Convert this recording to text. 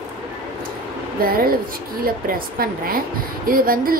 விரலை வச்சு கீழே ப்ரெஸ் பண்ணுறேன். இது வந்து.